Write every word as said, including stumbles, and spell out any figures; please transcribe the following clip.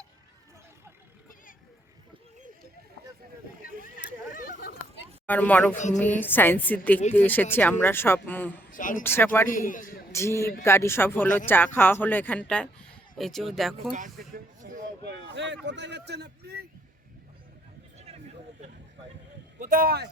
আর মরুভূমি সায়েন্স দেখতে এসেছি আমরা সব। উট সাফারি, জিপ গাড়ি সব হলো, চা খাওয়া হলো এখানটায়। এই যে দেখো। কোথায় যাচ্ছেন আপনি? কোথায়?